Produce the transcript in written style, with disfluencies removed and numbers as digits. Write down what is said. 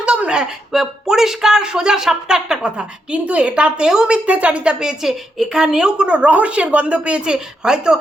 একদম পরিষ্কার সোজা সাপটা একটা কথা, কিন্তু এটাতেও মিথ্যাচারিতা পেয়েছে, এখানেও কোনো রহস্যের গন্ধ পেয়েছে হয়তো।